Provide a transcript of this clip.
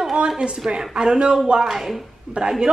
On Instagram. I don't know why, but I get